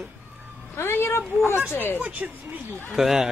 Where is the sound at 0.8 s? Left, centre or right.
Left.